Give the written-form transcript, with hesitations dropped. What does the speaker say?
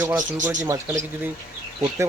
করা শুরু করেছি, মাঝখানে কিছুদিন করতে।